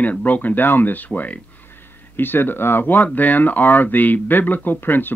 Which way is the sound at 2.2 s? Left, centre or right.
Left.